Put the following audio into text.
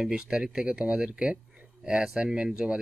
20 তারিখ থেকে তোমাদেরকে অ্যাসাইনমেন্ট জমা।